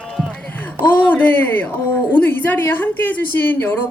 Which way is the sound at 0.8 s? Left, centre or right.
Left.